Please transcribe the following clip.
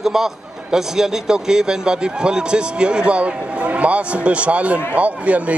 Gemacht. Das ist hier nicht okay, wenn wir die Polizisten hier über Maßen beschallen. Brauchen wir nicht.